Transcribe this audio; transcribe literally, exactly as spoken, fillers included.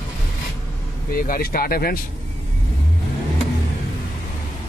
तो ये गाड़ी स्टार्ट है फ्रेंड्स।